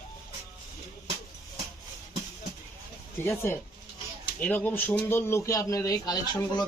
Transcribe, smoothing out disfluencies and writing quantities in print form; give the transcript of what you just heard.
ঠিক আছে, এরকম সুন্দর লুকে আপনার এই কালেকশনগুলো।